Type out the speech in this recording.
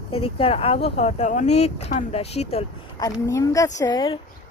এদিককার আবহাওয়াটা অনেক ঠান্ডা, শীতল। আর নিম গাছের